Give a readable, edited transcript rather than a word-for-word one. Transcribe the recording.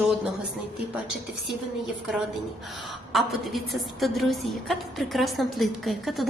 Жодного знайти, бачите, всі вони є вкрадені. А подивіться, то, друзі, яка тут прекрасна плитка, яка тут.